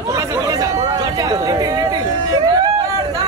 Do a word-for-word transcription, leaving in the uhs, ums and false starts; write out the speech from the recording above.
थोड़ा सा थोड़ा सा।